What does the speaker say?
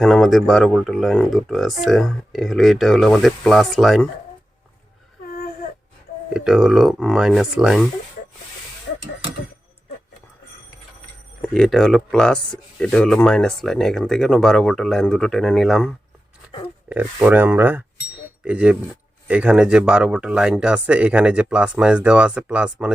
এখানে আমাদের 12 ভোল্টের লাইন দুটো আছে। এটা হলো আমাদের প্লাস লাইন, এটা হলো মাইনাস লাইন, এটা হলো প্লাস, এটা হলো মাইনাস লাইন। এখান থেকে আমরা 12 ভোল্টের লাইন দুটো টেনে নিলাম। এরপরে আমরা এই যে এখানে যে 12 ভোল্টের লাইনটা আছে, এখানে যে প্লাস মাইনাস দেওয়া আছে, প্লাস মানে।